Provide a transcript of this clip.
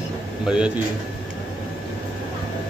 बढ़िया चीज़।